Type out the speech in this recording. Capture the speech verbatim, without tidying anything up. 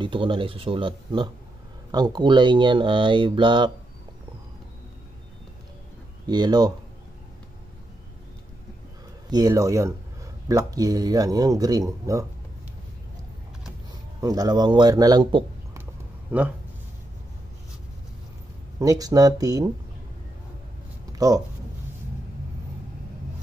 Dito ko na lang isusulat, no? Ang kulay niyan ay black, yellow. Yellow yon. Black, yellow yan. Yung green, no? Dalawang wire na lang po, no? Next natin to.